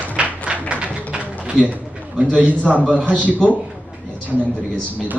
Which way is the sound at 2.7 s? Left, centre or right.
Centre.